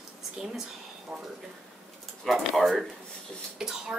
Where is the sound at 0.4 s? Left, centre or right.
Centre.